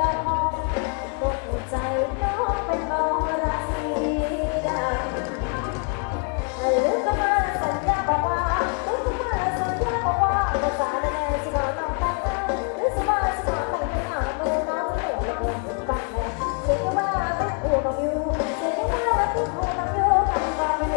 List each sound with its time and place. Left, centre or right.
0.0 s music: centre
6.6 s music: centre